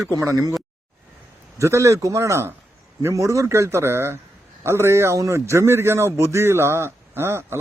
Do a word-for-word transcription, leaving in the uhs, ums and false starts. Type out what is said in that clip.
ಕುಮಾರಣ್ಣ, ನಿಮ್ಗೂ ಜೊತೆಲಿ ಕುಮಾರಣ್ಣ, ನಿಮ್ಮ ಹುಡುಗರು ಕೇಳ್ತಾರೆ, ಅಲ್ರಿ, ಅವನು ಜಮೀರ್ಗೇನೋ ಬುದ್ಧಿ ಇಲ್ಲ, ಆ, ಅಲ್ಲ.